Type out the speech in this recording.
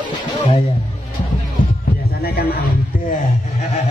Ayo. Biasanya kan Alwida.